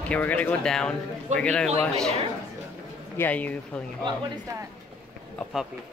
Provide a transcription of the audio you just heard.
Okay, we're gonna go down. We're gonna watch. Yeah, you pulling your hair. What is that? A puppy.